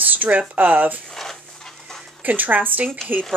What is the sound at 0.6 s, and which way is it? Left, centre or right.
Speech, right.